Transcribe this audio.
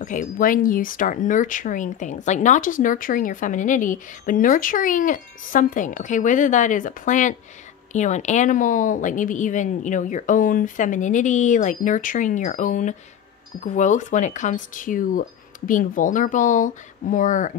Okay, when you start nurturing things, like not just nurturing your femininity, but nurturing something, okay, whether that is a plant, you know, an animal, like maybe even, you know, your own femininity, like nurturing your own growth when it comes to being vulnerable, more